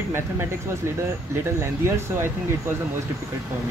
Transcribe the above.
Mathematics was little lengthier, so I think it was the most difficult for me.